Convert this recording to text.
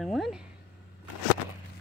One.